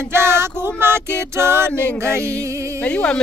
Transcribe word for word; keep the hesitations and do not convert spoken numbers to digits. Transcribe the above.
Kuma kitoni Ngai. Na yu.